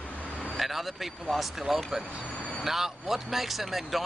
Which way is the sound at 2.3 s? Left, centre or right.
Left.